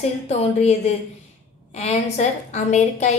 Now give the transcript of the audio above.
தோன்றியது? Answer America.